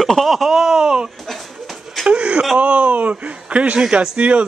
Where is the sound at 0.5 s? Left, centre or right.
Centre.